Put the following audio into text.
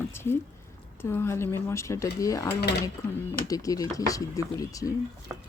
তো হালিমের মশলাটা দিয়ে আরও অনেকক্ষণ এটাকে রেখে সিদ্ধ করেছি।